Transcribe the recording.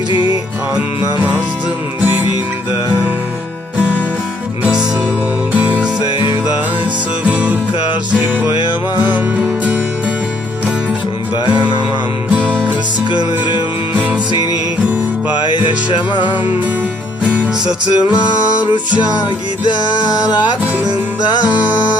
Anlamazdım dilinden. Nasıl bir sevdaysa bu, karşı koyamam. Dayanamam, kıskanırım seni, paylaşamam. Satırlar uçar gider aklımda.